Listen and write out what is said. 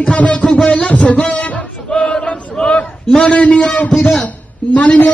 Khabai khukbai lamsogo. Mananiya.